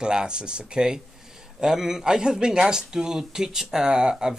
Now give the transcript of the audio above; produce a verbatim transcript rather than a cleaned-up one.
Classes, okay? Um, I have been asked to teach a, a